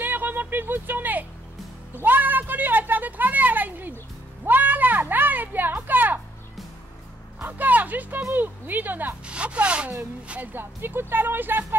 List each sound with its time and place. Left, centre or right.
0.0 s a sound: right
5.1 s music: right
7.4 s a woman's voice: right
9.2 s speech: right
10.4 s speech: right